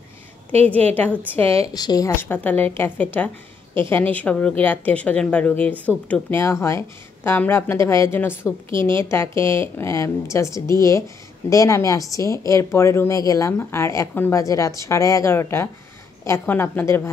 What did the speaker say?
তো এই যে এটা হচ্ছে সেই হাসপাতালের ক্যাফেটা, এখানে সব রোগীর আত্মীয় স্বজন বা রোগীর স্যুপ টুপ নেওয়া হয়। তো আমরা আপনাদের ভাইয়ের জন্য স্যুপ কিনে তাকে জাস্ট দিয়ে দেন আমি আসছি। এরপরে রুমে গেলাম। আর এখন বাজে রাত 11:30। এখন আপনাদের